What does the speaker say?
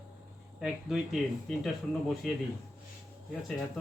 1 2 3, তিনটা শূন্য বসিয়ে দিই, ঠিক আছে? এত।